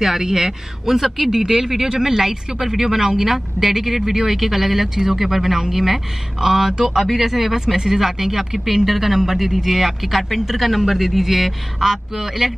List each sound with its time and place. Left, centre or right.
0.0 s speech: centre